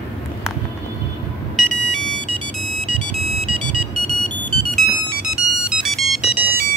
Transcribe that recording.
(no speech)